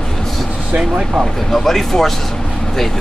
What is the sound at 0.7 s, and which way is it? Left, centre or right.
Speech, right.